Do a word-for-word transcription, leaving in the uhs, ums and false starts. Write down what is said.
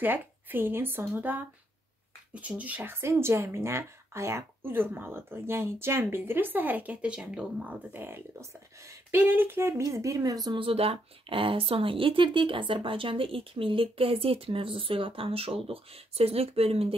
Mütləq feilin sonu da üçüncü şəxsin cəminə ayaq uydurmalıdır. Yəni cəm bildirirsə, hərəkət də cəmdə olmalıdır, dəyərli dostlar. Beləliklə biz bir mövzumuzu da e, sona yetirdik. Azərbaycanda ilk milli qəzet mövzusu ilə tanış olduq. Sözlük bölümündə.